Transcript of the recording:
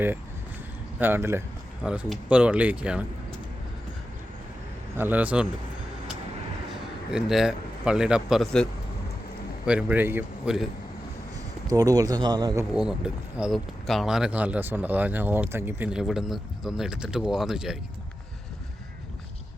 കണ്ടില്ലേ, നല്ല സൂപ്പർ പള്ളിയൊക്കെയാണ്, നല്ല രസമുണ്ട്. ഇതിന്റെ പള്ളിയുടെ അപ്പുറത്ത് വരുമ്പോഴേക്കും ഒരു തോട് പോലത്തെ സാധനമൊക്കെ പോകുന്നുണ്ട്. അതും കാണാനൊക്കെ നല്ല രസമുണ്ട്. അതാണ് ഞാൻ ഓർത്തെങ്കിൽ പിന്നെ ഇവിടുന്ന് ഇതൊന്ന് എടുത്തിട്ട് പോകാമെന്ന് വിചാരിക്കുന്നു.